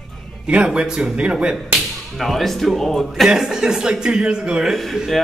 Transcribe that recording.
You're gonna whip soon. They're gonna whip. No, it's too old. Yes, it's like 2 years ago, right? Yeah.